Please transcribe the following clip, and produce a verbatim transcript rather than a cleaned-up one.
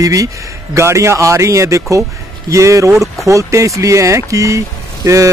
भी गाड़ियां आ रही हैं। देखो ये रोड खोलते हैं इसलिए हैं कि।